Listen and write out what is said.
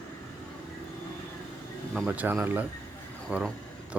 நம்ம சேனலில் வரும்.